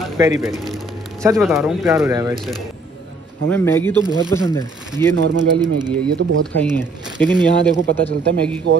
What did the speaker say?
Peri peri, सच बता रहा हूँ, प्यार हो जाएगा इससे। हमें मैगी तो बहुत पसंद है, ये नॉर्मल वाली मैगी है, ये तो बहुत खाई है, लेकिन यहाँ देखो पता चलता है मैगी को।